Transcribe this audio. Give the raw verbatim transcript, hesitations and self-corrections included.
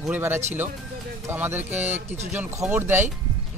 ঘুরে বেড়াচ্ছিল। তো আমাদেরকে কিছুজন খবর দেয়।